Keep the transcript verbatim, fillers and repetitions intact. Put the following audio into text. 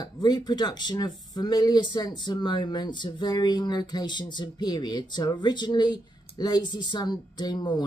Reproduction of familiar scents and moments of varying locations and periods. So originally Lazy Sunday Morning.